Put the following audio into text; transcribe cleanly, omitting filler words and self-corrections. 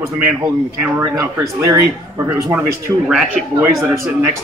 Was the man holding the camera right now, Chris Leary, or if it was one of his two ratchet boys that are sitting next